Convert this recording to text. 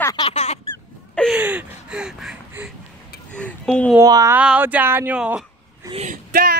Wow, Daniel.